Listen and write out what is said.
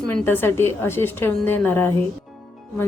मिनिटासाठी अशीच ठेवून देणार आहे.